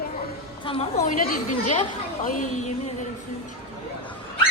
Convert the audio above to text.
Tamam, oyna düzgünce. Ay, yemin ederim suyum çıktı.